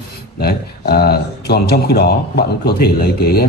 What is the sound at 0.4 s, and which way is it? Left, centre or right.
Speech, left.